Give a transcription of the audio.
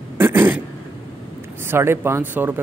550 रुपये।